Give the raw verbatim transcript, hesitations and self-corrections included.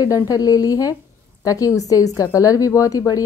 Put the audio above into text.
डंठल ले ली है ताकि उससे उसका कलर भी बहुत ही बढ़िया।